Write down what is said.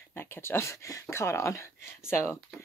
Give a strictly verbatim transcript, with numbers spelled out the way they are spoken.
Not catch up, caught on. So.